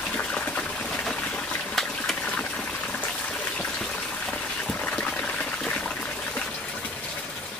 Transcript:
(no speech)